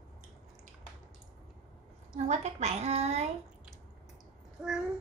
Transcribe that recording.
Ngon quá các bạn ơi.